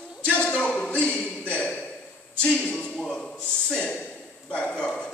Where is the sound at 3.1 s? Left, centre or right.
Centre.